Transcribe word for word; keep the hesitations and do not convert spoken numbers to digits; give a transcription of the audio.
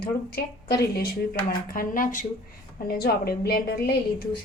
થોડુંક ચેક કરી લઈશું, એ પ્રમાણે ખાંડ નાખશું. અને જો આપણે બ્લેન્ડર લઈ લીધું.